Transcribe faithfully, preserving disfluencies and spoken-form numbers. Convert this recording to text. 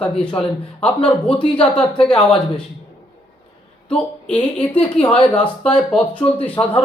দিয়ে চলেন, আপনার গতি যা তার থেকে আওয়াজ বেশি। তো এ এতে কি হয়, রাস্তায় পথ চলতি সাধারণ।